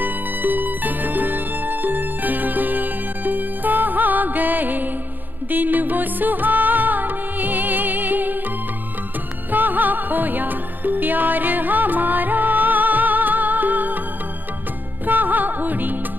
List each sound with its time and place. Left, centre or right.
0.0 s music: right
9.5 s music: right
15.0 s music: right